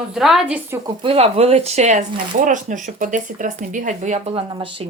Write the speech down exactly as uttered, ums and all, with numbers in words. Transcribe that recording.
З радістю купила величезне борошно, щоб по десять разів не бігати, бо я була на машині.